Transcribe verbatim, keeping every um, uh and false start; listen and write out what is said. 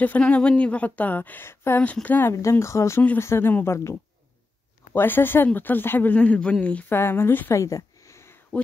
أنا بني بحطها، فمش مقتنعة بالدمج خالص ومش بستخدمه برضو. واساسا بطلت أحب اللون البني فملوش فايده.